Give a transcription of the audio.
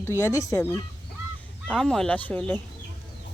ধুইয়া দিছি আমি, তাও ময়লা শরীরে।